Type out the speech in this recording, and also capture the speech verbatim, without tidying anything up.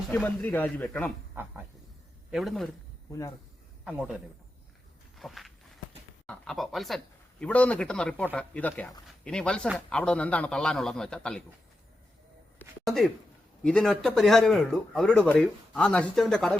മുഖ്യമന്ത്രി രാജിവെക്കണം. ആ ആ ശരി. എവിടെ നിന്ന് വരും? പൂഞ്ഞാറ്. അങ്ങോട്ട് തന്നെ വിട്ടു. ആ, അപ്പോൾ വത്സൻ, ഇവിടെ നിന്ന് കിട്ടുന്ന റിപ്പോർട്ട് ഇതൊക്കെയാണ്. ഇനി വത്സന് അവിടെ നിന്ന് എന്താണ് തള്ളാനുള്ളതെന്ന് വെച്ചാൽ തള്ളിക്കൂ. സന്ദീപ്, ഇതിനൊറ്റ പരിഹാരമേ ഉള്ളൂ. അവരോട് പറയൂ, ആ നശിച്ചവന്റെ കട.